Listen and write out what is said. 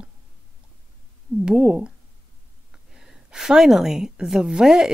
Bo. Finally, the V.